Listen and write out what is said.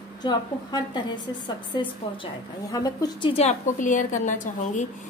जो आपको हर तरह से सक्सेस पहुंचाएगा। यहाँ मैं कुछ चीज़ें आपको क्लियर करना चाहूँगी।